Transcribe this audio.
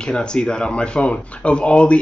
Cannot see that on my phone. Of all the